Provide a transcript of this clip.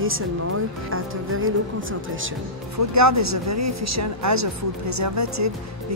And mold at a very low concentration. FoodGuard is a very efficient as a food preservative.